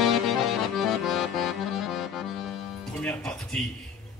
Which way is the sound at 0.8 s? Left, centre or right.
Centre.